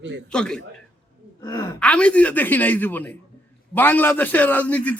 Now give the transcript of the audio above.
Chocolate. আমি দেখি নাই জীবনে বাংলাদেশের রাজনীতি।